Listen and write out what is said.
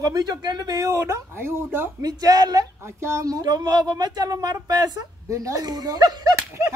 Micho kel be iyudo? Ayudo. Michele? Achamo. To mogo machalo mar pesa? Bende ayudo.